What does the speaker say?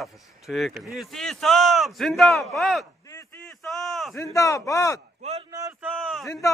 ठीक है। डीसी साहब जिंदाबाद। डीसी साहब जिंदाबाद। गवर्नर साहब जिंदा।